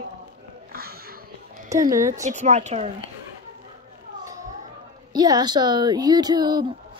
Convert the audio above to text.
10 minutes. It's my turn. Yeah, so YouTube.